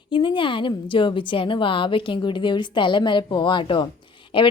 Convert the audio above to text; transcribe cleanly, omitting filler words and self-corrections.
ഇന്ന് ഞാനും ജോബിച്ചാണ് വാവയ്ക്കും കൂടി ഒരു സ്ഥലം വരെ പോവാട്ടോ.